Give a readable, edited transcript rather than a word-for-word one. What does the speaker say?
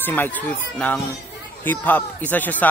Si Mike Swift ng hip-hop. Isa siya sa